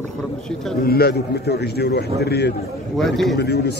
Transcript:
الأخرى ماشي تاع؟ لا، دوك ما توعيش ديال واحد الدري هادو. وهادي؟ مليون.